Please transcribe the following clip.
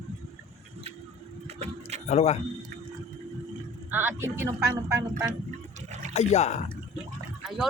เอาลูกอ่ะ อ่ะกินกินขนมปังขนมปังขนมปัง ไอ้ยา อ่ะโยน